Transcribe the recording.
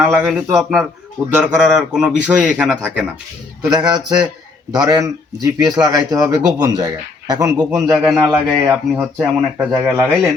না লাগাইলে তো আপনার উদ্ধার করার আর কোনো বিষয় এখানে থাকে না। তো দেখা যাচ্ছে ধরেন জিপিএস লাগাইতে হবে গোপন জায়গায়, এখন গোপন জায়গায় না লাগাই আপনি হচ্ছে এমন একটা জায়গায় লাগাইলেন।